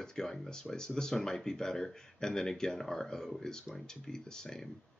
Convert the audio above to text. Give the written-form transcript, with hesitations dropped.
With going this way. So this one might be better. And then again, our O is going to be the same.